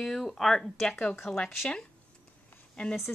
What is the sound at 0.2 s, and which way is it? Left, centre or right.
Speech, centre.